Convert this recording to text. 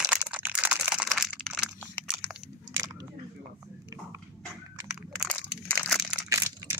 (no speech)